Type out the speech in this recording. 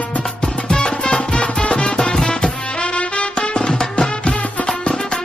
(no speech)